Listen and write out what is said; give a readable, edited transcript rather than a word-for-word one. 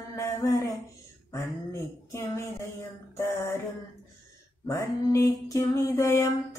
மன்னவரே, மன்னிக்கும் இதயம் தாரும், மன்னிக்கும் இதயம்.